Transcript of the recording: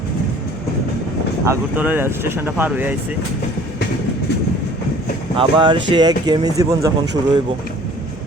Agartala rail স্টেশনটা পার হয়ে আইছে। আবার সে এক গেমি জীবন যখন শুরু হইব।